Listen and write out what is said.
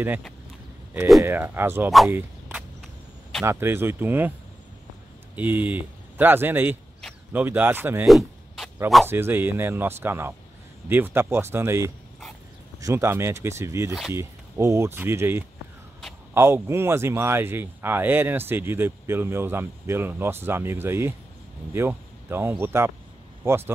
Né? As obras aí na 381 e trazendo aí novidades também para vocês aí, né, no nosso canal. Devo estar postando aí juntamente com esse vídeo aqui ou outros vídeos aí algumas imagens aéreas cedidas aí pelos nossos amigos aí, entendeu? Então vou estar postando.